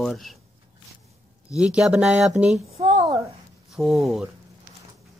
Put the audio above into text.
ये क्या बनाया आपने? 4। 4।